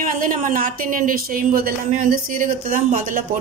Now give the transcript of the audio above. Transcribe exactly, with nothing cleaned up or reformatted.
வந்து நம்ம north Indian dish செய்யும்போது எல்லாமே வந்து சீரகத்தை தான் முதல்ல போட்டு.